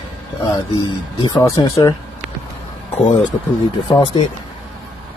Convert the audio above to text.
The defrost sensor coil is completely defrosted.